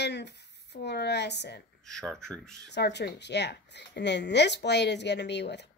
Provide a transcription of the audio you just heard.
And fluorescent. Chartreuse. Chartreuse, yeah. And then this blade is going to be with